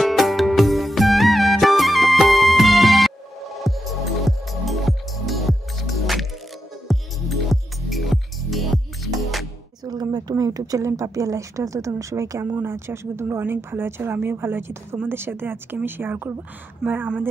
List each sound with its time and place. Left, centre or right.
0.0 s music: centre
10.1 s speech: right
12.6 s speech: right